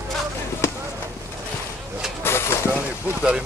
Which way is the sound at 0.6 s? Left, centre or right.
Left.